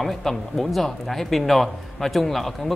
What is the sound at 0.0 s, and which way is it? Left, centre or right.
Speech, centre.